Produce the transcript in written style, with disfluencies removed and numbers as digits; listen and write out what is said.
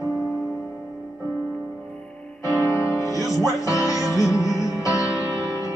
Is worth living in.